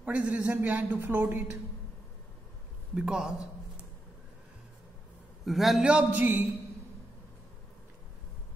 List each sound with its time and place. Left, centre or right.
0.0 s speech: centre
2.9 s a man's voice: centre
5.4 s a man's voice: centre
5.9 s a man's voice: centre